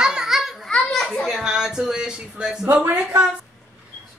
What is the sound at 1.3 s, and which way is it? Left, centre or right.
A woman's voice, centre.